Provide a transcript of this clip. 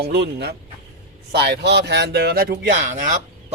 รุ่นนะครับ ใส่ท่อแทนเดิมได้ทุกอย่างนะครับ